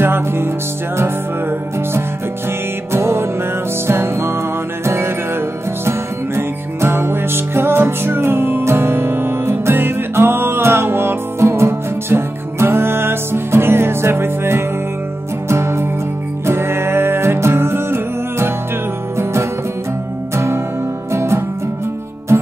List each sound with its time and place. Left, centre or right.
0.0 s music: right
2.9 s music: right
20.3 s music: right